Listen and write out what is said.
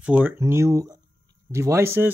for new devices.